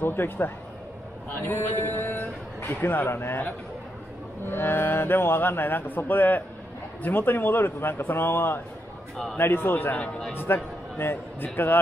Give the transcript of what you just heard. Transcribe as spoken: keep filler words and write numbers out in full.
東京行きたい。あ、日本帰ってくるの？行くならね。えー、でもわかんない。なんかそこで地元に戻るとなんかそのままなりそうじゃん。自宅ね、実家がある。